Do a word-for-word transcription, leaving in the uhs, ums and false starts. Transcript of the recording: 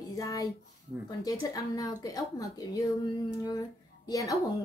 Bị dai. Ừ. Còn Chay thích ăn cái ốc mà kiểu như đi ăn ốc ở.